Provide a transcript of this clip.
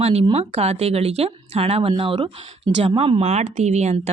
ನಿಮ್ಮ ಖಾತೆಗಳಿಗೆ ಹಣವನ್ನು ಅವರು ಜಮಾ ಮಾಡ್ತೀವಿ ಅಂತ.